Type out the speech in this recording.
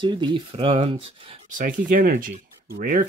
To the front. Psychic Energy, Rare.